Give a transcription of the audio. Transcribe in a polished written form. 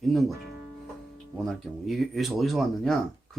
있는 거죠. 원할 경우. 여기서 어디서 왔느냐?